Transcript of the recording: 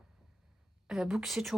Bu kişi çok